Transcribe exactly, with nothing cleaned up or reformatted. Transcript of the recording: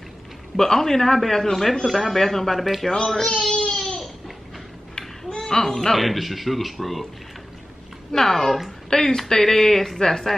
But only in our bathroom, maybe because our bathroom by the backyard. I don't know. And it's your sugar scrub. No, they used to stay their asses outside.